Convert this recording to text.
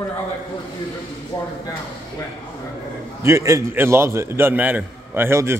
Wonder how that torque if it was watered down, wet. It loves it. It doesn't matter. He'll just